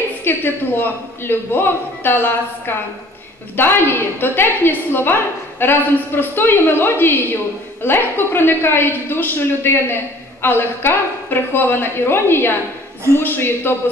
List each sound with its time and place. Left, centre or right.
0.2 s a woman's voice: left